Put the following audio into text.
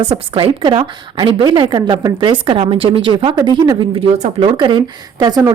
Subscribe करा आणि bell आयकनला पण प्रेस करा, म्हणजे मी जेव्हा कधीही नवीन व्हिडिओज अपलोड करेन त्याचं.